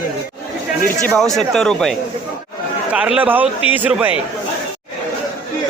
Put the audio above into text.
मिरची भाव 70 रुपये. कारलं भाव 30 रुपये.